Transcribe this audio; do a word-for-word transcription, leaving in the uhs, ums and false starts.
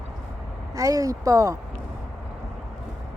아유, 이뻐.